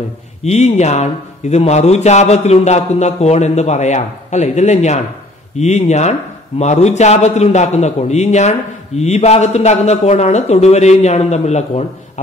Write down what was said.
ഈ ഞാൺ ഇത് മറുചാപത്തിലുണ്ടാക്കുന്ന കോൺ എന്ന് പറയാം അല്ലെ? ഇതല്ലേ ഞാൺ. ഈ ഞാൺ മറുചാപത്തിലുണ്ടാക്കുന്ന കോൺ, ഈ ഞാൺ ഈ ഭാഗത്തുണ്ടാക്കുന്ന കോണാണ് തൊടുവരയും ഞാണും തമ്മിലുള്ള കോൺ.